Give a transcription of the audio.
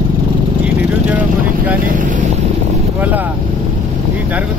ఈ నిరుద్యోగం గురించి కానీ ఇవాళ ఈ జరుగుతున్న.